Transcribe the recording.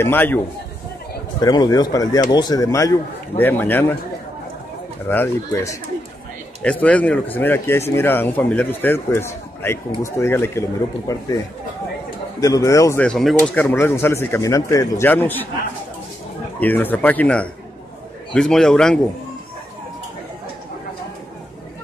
Mayo. Esperemos los videos para el día 12 de mayo, el día de mañana, ¿verdad? Y pues esto es, mira lo que se mira aquí, ahí se mira a un familiar de usted, pues ahí con gusto dígale que lo miró por parte de los videos de su amigo Oscar Morales González, el caminante de los Llanos, y de nuestra página Luis Moya Durango.